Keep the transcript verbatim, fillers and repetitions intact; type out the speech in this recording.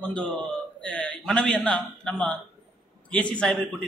ಒಂದು ಮನವಿಯನ್ನು ನಮ್ಮ ಎ ಸಿ ಸಾಹೇಬರಿಗೆ ಕೊಟ್ಟಿದ್ದೇವೆ.